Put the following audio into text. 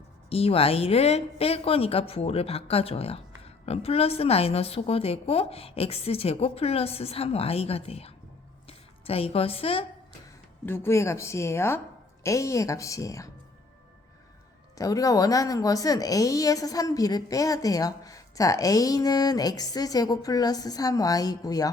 2y를 뺄 거니까 부호를 바꿔줘요. 그럼 플러스 마이너스 소거되고 x제곱 플러스 3y가 돼요. 자, 이것은 누구의 값이에요? A의 값이에요. 자, 우리가 원하는 것은 A에서 3b를 빼야 돼요. 자, A는 x제곱 플러스 3y고요.